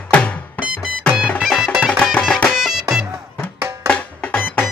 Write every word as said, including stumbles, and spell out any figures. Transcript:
(no speech)